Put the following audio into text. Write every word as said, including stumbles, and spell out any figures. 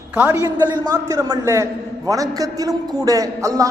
காரியங்களில் மாத்திரமல்ல, வணக்கத்திலும் கூட அல்லாஹ்.